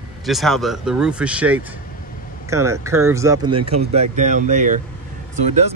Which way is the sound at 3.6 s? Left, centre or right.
Right.